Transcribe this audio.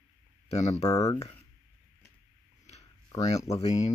Denaburg, Grant Levine.